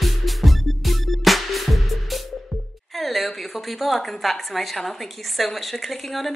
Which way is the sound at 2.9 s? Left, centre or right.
Centre.